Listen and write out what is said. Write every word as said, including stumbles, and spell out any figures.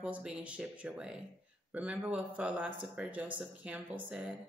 Being shipped your way. Remember what philosopher Joseph Campbell said?